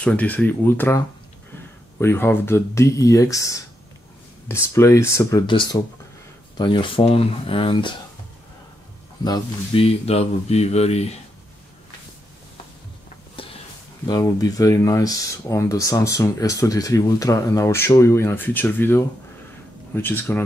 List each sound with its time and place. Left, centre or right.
0.0 s speech: centre
9.2 s speech: centre
13.4 s a sound: centre
14.0 s speech: centre